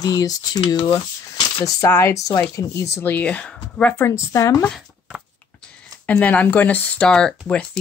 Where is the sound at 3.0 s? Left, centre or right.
Centre.